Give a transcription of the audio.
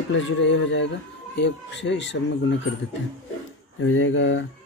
Plus 0 ए हो जाएगा, एक से इस सब में गुना कर देते हैं, तो हो जाएगा।